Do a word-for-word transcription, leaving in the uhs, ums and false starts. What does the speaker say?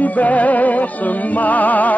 Berce ma.